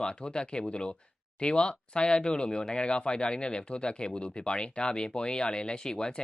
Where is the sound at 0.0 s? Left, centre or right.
Left.